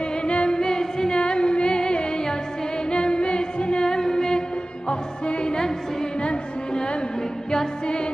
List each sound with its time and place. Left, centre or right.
0.2 s music: left
0.6 s music: left
1.1 s music: left
2.9 s singing: left
3.8 s music: left
4.8 s music: left
7.8 s music: left